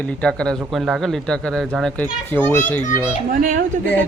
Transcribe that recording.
લીટા કરે છે, કોઈને લાગે લીટા કરે, જાણે કંઈક કેવું એ થઈ ગયું હોય. મને એવું હતું કે.